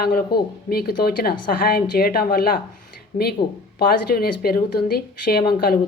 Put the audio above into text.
మీకు తోచిన సహాయం చేయటం వల్ల మీకు పాజిటివ్నెస్ పెరుగుతుంది, క్షేమం కలుగుతుంది.